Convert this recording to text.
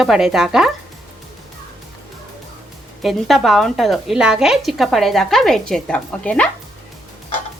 పడేదాకా ఎంత బాగుంటుందో ఇలాగే చిక్కపడేదాకా వెయిట్ చేద్దాం, ఓకేనా?